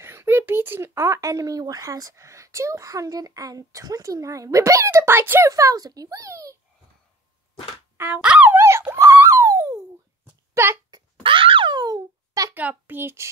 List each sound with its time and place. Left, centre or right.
0.0 s speech: right
5.5 s a child's voice: right
8.0 s dog: centre
8.5 s dog: right
9.1 s a sound: right
11.2 s a sound: right
12.5 s a child's voice: right